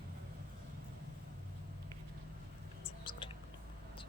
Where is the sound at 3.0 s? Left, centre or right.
Centre.